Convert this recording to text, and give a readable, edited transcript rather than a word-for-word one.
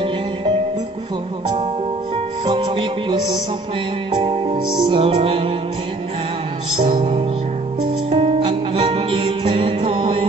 Em bước vô, không biết cuộc sống em sau này thế nào rồi, anh vẫn như thế thôi.